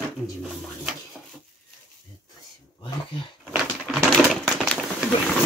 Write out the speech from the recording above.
Где мой маленький? Это симпатика.